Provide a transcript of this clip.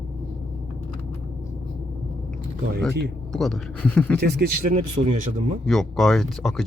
Gayet iyi. Bu kadar. Vites geçişlerinde bir sorun yaşadın mı? Yok, gayet akıcı.